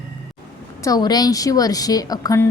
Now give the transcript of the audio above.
84 वर्षे अखंड.